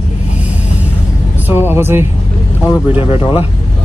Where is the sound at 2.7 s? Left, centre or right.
Centre.